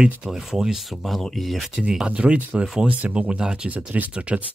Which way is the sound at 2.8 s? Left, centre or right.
Right.